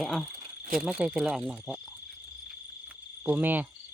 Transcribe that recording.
เอาเก็บมาใส่ทีละอันหน่อยเถอะ ปูแม่